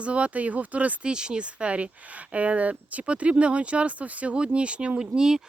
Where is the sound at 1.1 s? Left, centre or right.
Centre.